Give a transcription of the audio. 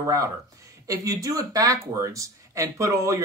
router. If you do it backwards and put all your